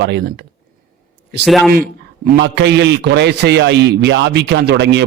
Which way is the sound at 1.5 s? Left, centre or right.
Centre.